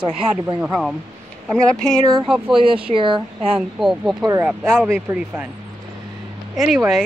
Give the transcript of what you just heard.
So I had to bring her home. I'm going to paint her hopefully this year, and we'll put her up. That'll be pretty fun. Anyway,